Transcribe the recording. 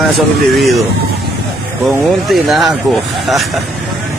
Esos individuos con un tinaco.